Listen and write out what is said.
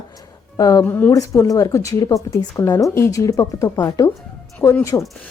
3 స్పూన్ల వరకు జీడిపప్పు తీసుకున్నాను. ఈ జీడిపప్పుతో పాటు కొంచెం